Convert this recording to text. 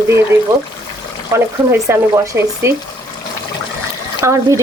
দিয়ে দিব। অনেকক্ষণ হয়েছে আমি বসাইছি। আমার ভিডিও।